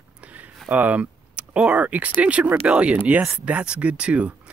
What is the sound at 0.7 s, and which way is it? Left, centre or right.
Speech, right.